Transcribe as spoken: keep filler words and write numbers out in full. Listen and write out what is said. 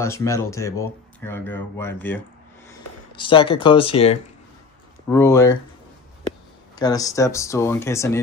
Slash metal table. Here I'll go wide view. Stack of clothes here. Ruler. Got a step stool in case I need.